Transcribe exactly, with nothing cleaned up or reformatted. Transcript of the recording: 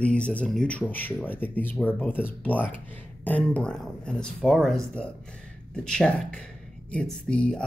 These as a neutral shoe. I think these wear both as black and brown. And as far as the, the check, it's the